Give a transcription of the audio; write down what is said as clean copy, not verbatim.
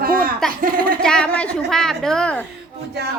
พูดจาไม่สุภาพเด้อ พูดจา